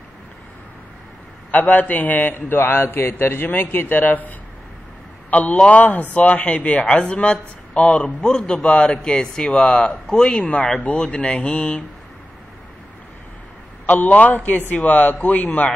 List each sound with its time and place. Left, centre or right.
1.5 s a man's voice: left
5.3 s a man's voice: left
13.8 s a man's voice: left